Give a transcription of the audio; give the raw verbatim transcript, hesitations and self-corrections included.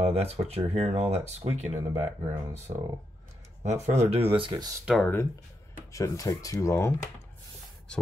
Uh, that's what you're hearing, all that squeaking in the background. So without further ado, let's get started. Shouldn't take too long. So